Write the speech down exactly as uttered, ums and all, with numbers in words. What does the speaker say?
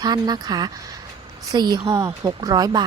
ชั่นนะคะ สี่ห่อหกร้อย บาท